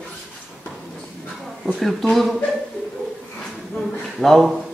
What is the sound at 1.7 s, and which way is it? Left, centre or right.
Speech, centre.